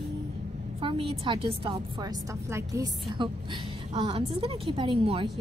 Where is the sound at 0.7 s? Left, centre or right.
Centre.